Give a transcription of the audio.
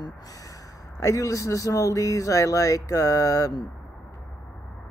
I do listen to some oldies. I like